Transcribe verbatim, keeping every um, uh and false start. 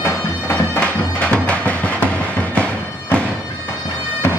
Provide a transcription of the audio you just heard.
(no speech)